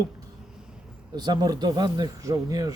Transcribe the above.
Zamordowanych żołnierzy.